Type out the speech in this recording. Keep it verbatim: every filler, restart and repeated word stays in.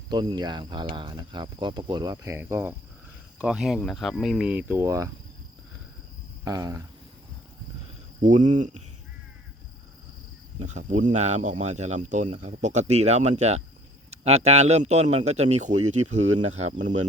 ต้นยางพารานะครับ ก็ปรากฏว่าแผลก็ ก็แห้งนะครับ ไม่มีตัว อ่า วุ้น นะครับวุ้นน้ำออกมาจากลำต้นนะครับ ปกติแล้วมันจะ อาการเริ่มต้นมันก็จะมีขุยอยู่ที่พื้นนะครับ มันเหมือน